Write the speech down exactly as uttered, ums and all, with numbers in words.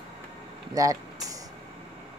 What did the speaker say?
That.